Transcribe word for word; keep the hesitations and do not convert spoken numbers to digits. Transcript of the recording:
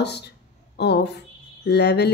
Cost of leveling.